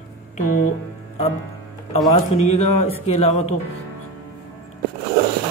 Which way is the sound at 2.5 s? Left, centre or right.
Left.